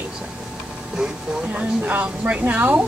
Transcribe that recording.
And right now,